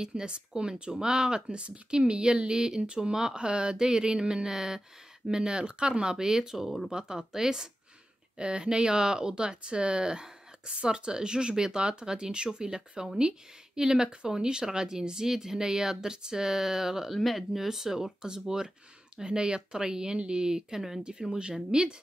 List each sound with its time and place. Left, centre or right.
0.0 s speech: right
8.4 s speech: right; by 17.1 s centre
17.1 s speech: centre
17.6 s speech: centre
19.1 s speech: right